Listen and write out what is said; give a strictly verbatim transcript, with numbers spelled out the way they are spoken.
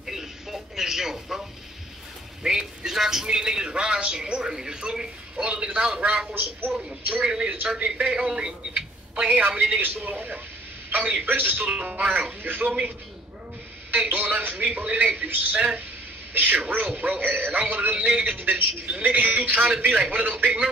Niggas fucking this joint, bro. I mean, there's not too many niggas riding supporting me, you feel me? All the niggas I was riding for supporting me. Majority of the niggas turned their back on me. How many niggas still around? How many bitches still around? You feel me? Ain't doing nothing for me, bro. It ain't, you know what I'm saying? This shit real, bro. And, and I'm one of them niggas that you, the nigga you trying to be like one of them big members.